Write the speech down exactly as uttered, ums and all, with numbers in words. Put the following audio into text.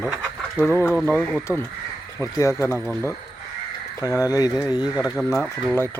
ഇതുകൊണ്ട് അത് കൊത്തുന്നു, വൃത്തിയാക്കാനൊക്കെ ഉണ്ട്. അങ്ങനെ ഇത് ഈ കിടക്കുന്ന ഫുള്ളായിട്ട്.